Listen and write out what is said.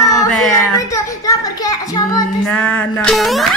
Finalmente, no, perché c'avevo No, no, no, no.